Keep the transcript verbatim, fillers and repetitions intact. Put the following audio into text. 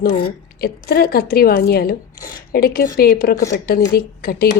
പോകും. എത്ര കത്രി വാങ്ങിയാലും ഇടയ്ക്ക് പേപ്പറൊക്കെ പെട്ടെന്ന് ഇത് കട്ട് ചെയ്ത്.